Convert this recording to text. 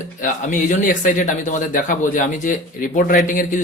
আমি এই জন্যই এক্সাইটেড, আমি তোমাদের দেখাবো যে আমি যে রিপোর্ট রাইটিং এর কিছু